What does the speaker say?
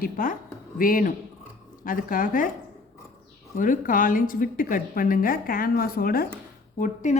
கண்டிப்பாக வேணும். அதுக்காக ஒரு 1/4 இன்ச் விட்டு கட் பண்ணுங்கள். கேன்வாஸோட ஒட்டின.